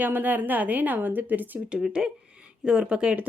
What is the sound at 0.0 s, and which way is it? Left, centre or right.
A woman's voice, right.